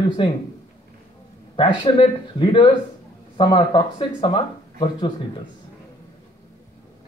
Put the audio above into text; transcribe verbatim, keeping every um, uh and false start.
Producing passionate leaders, some are toxic, some are virtuous leaders.